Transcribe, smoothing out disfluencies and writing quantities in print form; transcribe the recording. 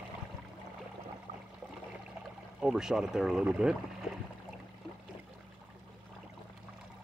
Overshot it there a little bit.